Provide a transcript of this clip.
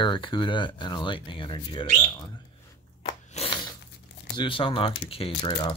Barracuda and a Lightning Energy out of that one. Zeus, I'll knock your cage right off.